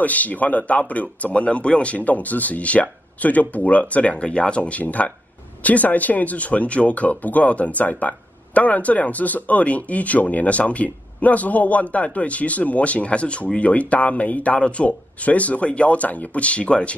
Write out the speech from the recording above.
喜欢的 W 怎么能不用行动支持一下？所以就补了这两个亚种形态。其实还欠一只纯 Joker，不过要等再版。当然，这两只是2019年的商品，那时候万代对骑士模型还是处于有一搭没一搭的做，随时会腰斩也不奇怪的情。